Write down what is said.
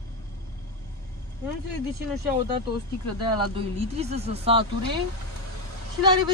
Eu nu înțeleg de ce nu-și iau odată o sticlă de aia la 2 litri să se sature și la revedere.